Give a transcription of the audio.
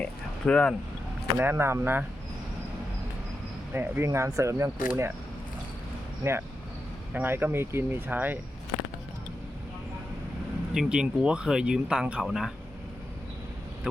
เพื่อนกูแนะนำนะ เนี่ยวิ่งงานเสริมอย่างกูเนี่ย ยังไงก็มีกินมีใช้ จริงๆ กูก็เคยยืมตังค์เขานะ